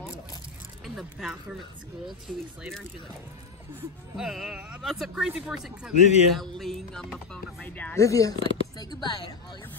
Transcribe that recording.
In the bathroom at school 2 weeks later, and she's like, that's a crazy person. 'Cause I was Livia. Yelling on the phone at my dad. Livia. She was like, say goodbye to all your